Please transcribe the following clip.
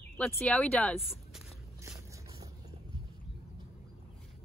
Let's see how he does.